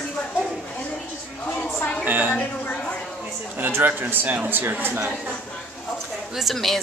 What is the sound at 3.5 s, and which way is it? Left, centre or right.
A man's voice, right.